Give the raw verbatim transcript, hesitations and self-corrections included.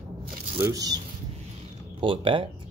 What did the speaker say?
That's loose. Pull it back.